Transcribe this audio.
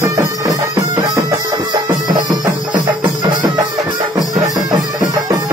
(no speech)